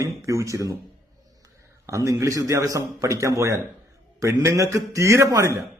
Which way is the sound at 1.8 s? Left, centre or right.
Right.